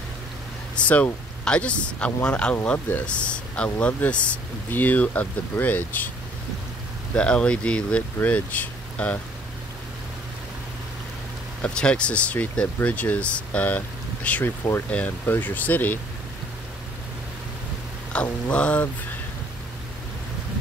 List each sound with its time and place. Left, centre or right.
0.7 s speech: centre
7.2 s speech: centre
11.6 s speech: centre
18.1 s speech: centre